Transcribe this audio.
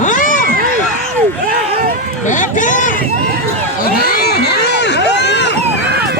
కేక! ఆహా, ఆహా.